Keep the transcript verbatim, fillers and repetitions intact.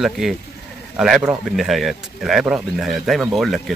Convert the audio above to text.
لك إيه؟ العبرة بالنهايات، العبرة بالنهايات، دايما بقول لك كده.